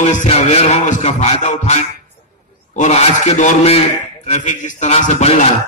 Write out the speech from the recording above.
इससे अवेयर हों, इसका फायदा उठाएं। और आज के दौर में ट्रैफिक जिस तरह से बढ़ रहा है।